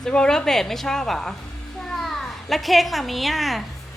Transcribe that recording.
โรลเลอร์เบดไม่ชอบเหรอ ชอบ แล้วเค้กมามีอ่ะ